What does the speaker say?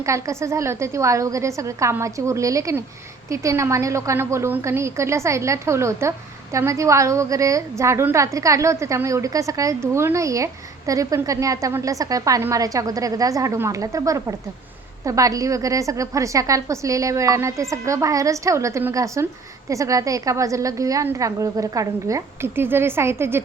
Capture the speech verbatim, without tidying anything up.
काल कसं झालं होतं, ती वाळू वगैरे सगळे कामाची उरलेले की नाही, ती ते नमाने लोकांना बोलवून का नाही इकडल्या साईडला ठेवलं होतं. त्यामुळे ती वाळू वगैरे झाडून रात्री काढलं होतं, त्यामुळे एवढी काय सकाळी धूळ नाही आहे. तरी पण कधी आता म्हटलं सकाळी पाणी मारायच्या अगोदर एकदा झाडू मारलं तर बरं पडतं. तर बादली वगैरे सगळं फरशा काल पुसलेल्या वेळानं ते सगळं बाहेरच ठेवलं होतं मी घासून. ते सगळं आता एका बाजूला घेऊया आणि रांगोळी वगैरे काढून घेऊया. किती जरी साहित्य.